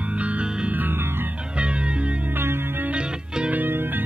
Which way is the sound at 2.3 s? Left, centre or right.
Right.